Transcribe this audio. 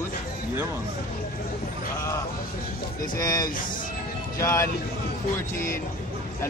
Yeah, man. This is John 14 and